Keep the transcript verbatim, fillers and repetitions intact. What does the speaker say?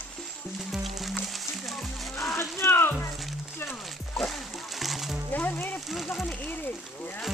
Ah, no! Let him eat it. Pluto's not gonna eat it.